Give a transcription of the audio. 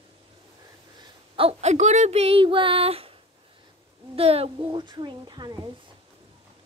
Oh, I gotta be where the watering can is.